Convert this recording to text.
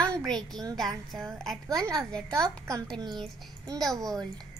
Groundbreaking dancer at one of the top companies in the world.